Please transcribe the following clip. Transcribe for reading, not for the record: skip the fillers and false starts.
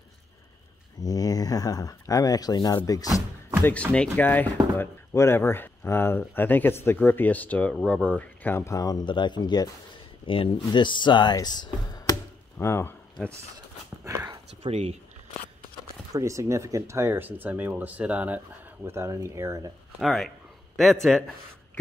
Yeah, I'm actually not a big snake guy, but whatever. I think it's the grippiest rubber compound that I can get in this size. Wow, that's a pretty significant tire since I'm able to sit on it without any air in it. All right, that's it.